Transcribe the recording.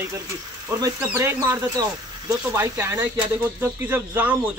करके, और मैं इसका ब्रेक मार देता हूँ दोस्तों। भाई कहना है क्या, देखो जब की जब जाम हो।